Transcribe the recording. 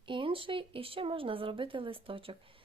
Інший, і ще можна зробити листочок.